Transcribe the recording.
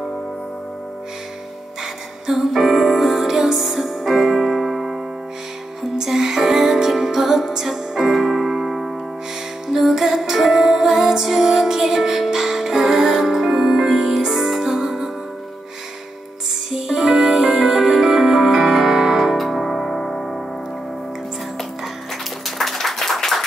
나는 너무 어렸었고 혼자 하긴 벅찼고 누가 도와주길 바라고 있었지. 감사합니다.